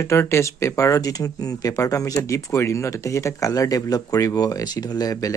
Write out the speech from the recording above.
Test পেপাৰত যিটো পেপাৰটো আমি যে ডিপ কৰি দিম ন, তেতিয়া সি এটা কালাৰ ডেভেলপ কৰিব। এচিড হ'লে বেলেগ।